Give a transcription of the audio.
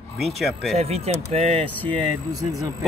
20 ampere. Se é 20 ampere, se é 200 ampere.